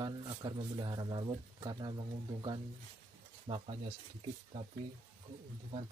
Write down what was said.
Agar memelihara marmut karena menguntungkan, makannya sedikit tapi keuntungan.